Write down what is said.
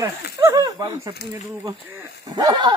Balik saya punya dulu, Bang.